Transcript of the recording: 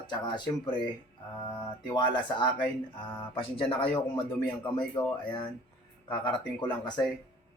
At saka siyempre, tiwala sa akin. Pasensya na kayo kung madumi ang kamay ko. Ayan, kakarating ko lang kasi.